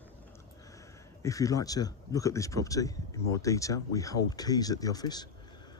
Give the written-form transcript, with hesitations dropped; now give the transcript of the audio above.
If you'd like to look at this property in more detail, we hold keys at the office.